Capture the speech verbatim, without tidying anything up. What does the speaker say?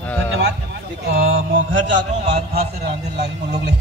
धन्यवाद। मैं घर जाता हूँ, बाद भात से रांधे लागे लोग।